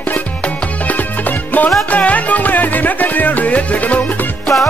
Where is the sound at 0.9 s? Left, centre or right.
Left.